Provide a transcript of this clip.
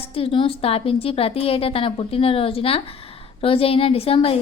ను స్థాపించి ప్రతి ఏటా తన పుట్టినరోజైన డిసెంబర్.